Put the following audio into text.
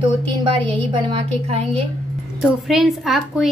2-3 बार यही बनवा के खाएंगे। तो फ्रेंड्स, आपको